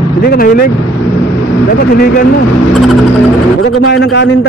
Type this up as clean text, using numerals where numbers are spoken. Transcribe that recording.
Hindi ka mahilig. Dapat hiligan mo. Huwag ka kumain ng kanin.